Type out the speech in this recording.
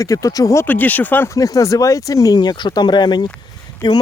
То чого тоді шифенг в них називається міні, якщо там ремені? І в